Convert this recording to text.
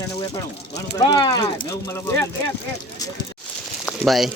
91, 92, 90, 90માં લખો. Bye.